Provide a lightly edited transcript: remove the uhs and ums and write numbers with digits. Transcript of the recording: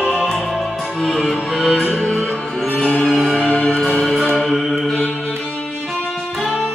更けゆく。